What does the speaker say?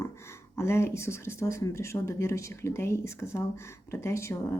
Але Ісус Христос, Він прийшов до віруючих людей і сказав про те, що